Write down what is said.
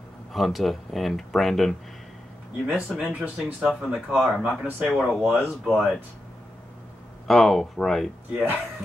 Hunter and Brandon. You missed some interesting stuff in the car. I'm not going to say what it was, but... Oh, right. Yeah.